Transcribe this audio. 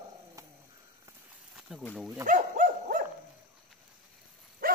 Nó của núi đây.